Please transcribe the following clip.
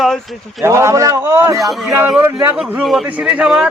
গ্রামে বড় নিয়া করে ঘুরবো, তুই চিনিস আমার?